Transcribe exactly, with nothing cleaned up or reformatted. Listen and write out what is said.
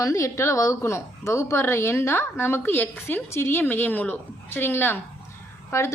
வந்து எட்டால் வகுக்கணும். வகுப்படுற எண் தான் நமக்கு எக்ஸின் சிறிய மிகை முழு. சரிங்களா? அடுத்து.